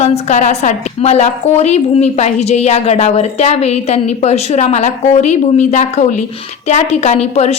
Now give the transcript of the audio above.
संस्कारासाठी मला कोरी भूमी पाहिजे या गडावर. त्यावेळी त्यांनी परशुरामाला कोरी भूमी दाखवली. त्या ठिकाणी.